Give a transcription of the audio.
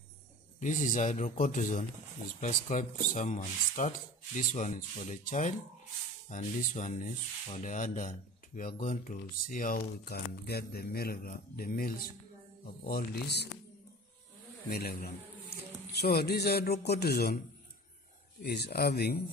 This is hydrocortisone, is prescribed to someone. Start. This one is for the child and this one is for the adult. We are going to see how we can get the milligram, the mils of all these milligram. So this hydrocortisone is having